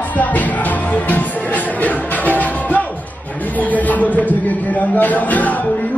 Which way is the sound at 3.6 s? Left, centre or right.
Left.